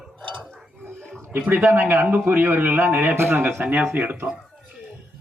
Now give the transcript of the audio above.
இப்படி தான் நாங்கள் அன்புக்குரியவர்கள்லாம் நிறைய பேர் நாங்கள் சன்னியாசி எடுத்தோம்.